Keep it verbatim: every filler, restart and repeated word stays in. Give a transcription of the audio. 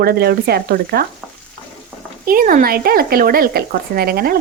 കൂടെ ഇതിലോട്ട് ചേർത്ത് കൊടുക്കുക. ഇനി നന്നായിട്ട് ഇളക്കലോട് ഇളക്കൽ, കുറച്ച് നേരം ഇങ്ങനെ.